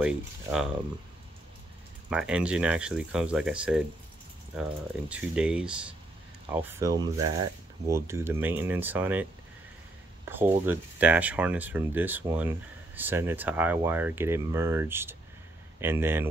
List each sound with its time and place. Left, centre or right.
0.0 s speech: centre
2.0 s speech: centre